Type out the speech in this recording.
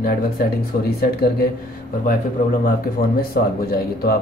Network settings को reset करके, और वाईफाई प्रॉब्लम आपके फ़ोन में सॉल्व हो जाएगी। तो आप।